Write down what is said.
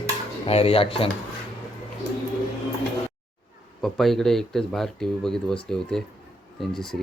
काय रिॲक्शन. पप्पा इकडे एकटेच बाहेर TV बघित बसले होते. त्यांची.